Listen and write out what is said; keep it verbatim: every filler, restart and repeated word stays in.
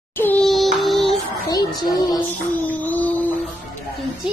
Cheese. Say cheese. Say cheese.